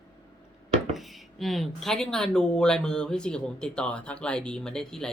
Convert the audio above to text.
ใครที่งานดูลายมือพี่ซีกับผมติดต่อทักไลน์ดีมาได้ที่ไลน์